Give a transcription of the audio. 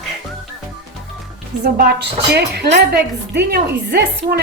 Zobaczcie, chlebek z dynią i ze